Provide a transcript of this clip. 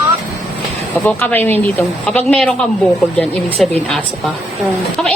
Opo, kamay mo yung dito mo. Kapag meron kang bukol dyan, ibig sabihin aso ka. Kamay.